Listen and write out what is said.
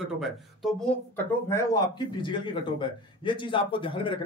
Cut off है, तो वो कट ऑफ है वो आपकी फिजिकल की कट ऑफ है। ये चीज आपको ध्यान में रखना।